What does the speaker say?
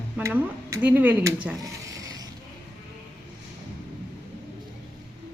మనము దీన్ని వెలిగించాలి.